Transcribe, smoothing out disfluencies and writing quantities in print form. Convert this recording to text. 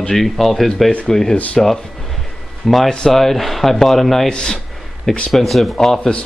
All of his, basically his stuff. My side, I bought a nice expensive office